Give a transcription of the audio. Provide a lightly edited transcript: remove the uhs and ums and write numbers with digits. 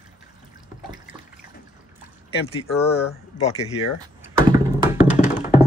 Empty bucket here.